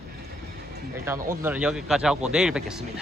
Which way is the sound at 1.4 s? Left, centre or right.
Centre.